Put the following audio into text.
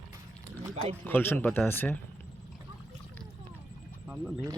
খলসন পাতা আছে।